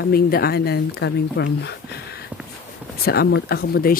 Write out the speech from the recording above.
Aming daanan coming from sa accommodation.